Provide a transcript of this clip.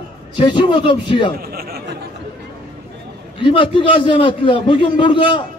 Seçim otobüsü yap. Kıymetli Gaziantep'liler, bugün burada